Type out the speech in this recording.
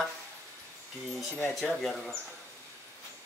Di sini aja biar.